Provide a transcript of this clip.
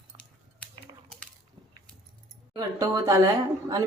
घट्ट होत आलाय आणि.